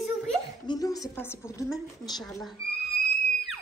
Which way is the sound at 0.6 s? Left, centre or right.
Centre.